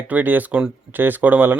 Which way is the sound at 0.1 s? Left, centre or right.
Right.